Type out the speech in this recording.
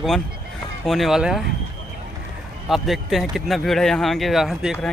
आगमन होने वाला है। आप देखते हैं कितना भीड़ है यहाँ आगे, यहाँ देख रहे हैं।